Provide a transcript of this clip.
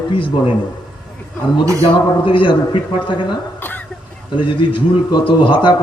Piece বলেনি। আর মোদির জামা কাপড় থেকে যে ফিটফাট থাকে না, তাহলে যদি ঝুল কত, হাতা।